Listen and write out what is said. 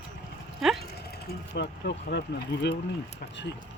হ্যাঁ, পার্কটাও খারাপ না, দূরেও নেই, কাছেই।